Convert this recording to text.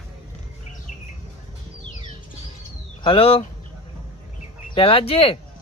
Hello Prahladji.